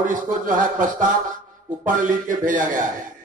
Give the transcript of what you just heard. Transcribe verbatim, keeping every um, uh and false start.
इसको जो है प्रस्ताव ऊपर लिख के भेजा गया है।